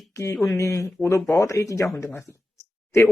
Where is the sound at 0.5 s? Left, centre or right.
Left.